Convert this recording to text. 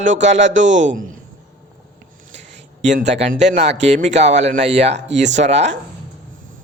కలదు. ఇంతకంటే నాకేమి కావాలనయ్యా ఈశ్వరా?